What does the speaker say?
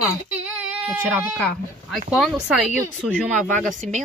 Lá. Eu tirava o carro. Aí quando saiu, surgiu uma vaga assim bem